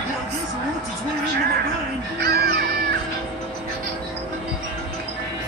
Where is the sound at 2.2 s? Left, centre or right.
Right.